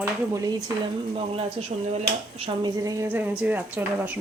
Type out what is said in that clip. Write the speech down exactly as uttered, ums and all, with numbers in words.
বংলাকে বলেইছিলাম, বংলা আছে সন্ধ্যেবেলা সব মেজে রেখে গেছে। আমি বলছি রাত্রেবেলা বাসন।